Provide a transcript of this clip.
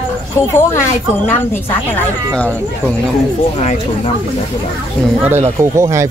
Khu phố 2 phường 5 thị xã Cai Lậy. À, phường 5. Khu phố 2 phường 5 thị xã Cai Lậy. Ừ, ở đây là khu phố 2.